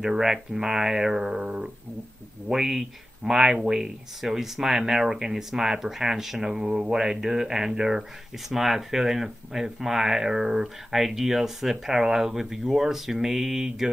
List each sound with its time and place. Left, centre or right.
0.0 s speech: centre
6.6 s speech: right
8.5 s speech: centre